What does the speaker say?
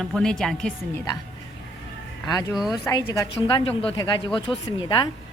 보내지 않겠습니다. 아주 사이즈가 중간 정도 돼가지고 좋습니다.